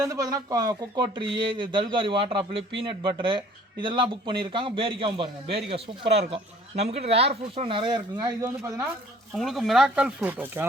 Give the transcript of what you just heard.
வந்து பார்த்தீங்கன்னா கொக்கோ ட்ரீ, இது தல்காரி water apple, peanut butter இதெல்லாம் புக் பண்ணியிருக்காங்க. பேரிக்காவும் பாருங்கள், பேரிக்காய் சூப்பராக இருக்கும். நம்மக்கிட்ட ரேர் ஃப்ரூட்ஸ்லாம் நிறைய இருக்குங்க. இது வந்து பார்த்தீங்கன்னா உங்களுக்கு miracle fruit, okay.